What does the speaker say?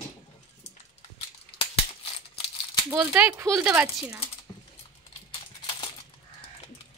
বলতে খুলতে পারছি না।